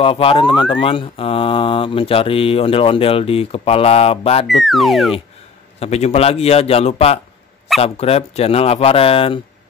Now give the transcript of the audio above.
Avaren teman-teman, mencari ondel-ondel di kepala badut nih. Sampai jumpa lagi ya, jangan lupa subscribe channel Avaren.